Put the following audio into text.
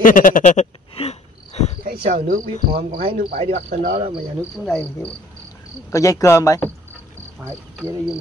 Thấy sờ nước biết hôm con thấy nước bãi đi bắt tên đó đó mà giờ nước xuống đây mà. Có dây cơm vậy? Phải, dây.